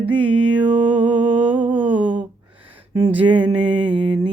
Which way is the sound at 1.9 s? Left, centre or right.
Centre.